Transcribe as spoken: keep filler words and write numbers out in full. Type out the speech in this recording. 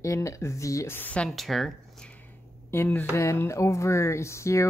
in the center. And then over here